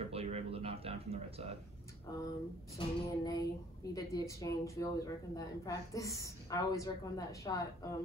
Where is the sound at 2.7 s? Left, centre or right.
Centre.